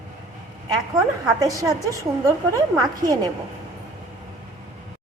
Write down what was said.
এখন হাতের সাহায্যে সুন্দর করে মাখিয়ে নেব।